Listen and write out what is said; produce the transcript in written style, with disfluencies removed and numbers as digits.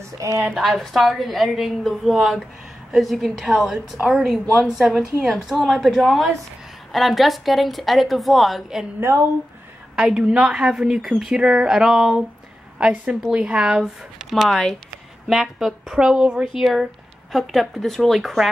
And I've started editing the vlog. As you can tell, it's already 1:17. I'm still in my pajamas, and I'm just getting to edit the vlog. And no, I do not have a new computer at all. I simply have my MacBook Pro over here hooked up to this really